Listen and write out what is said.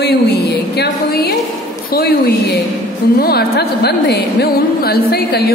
हुई है। क्या हुई है? सोई हुई है। उन्हों अर्थात बंद है। मैं उन अलसाई कलियों।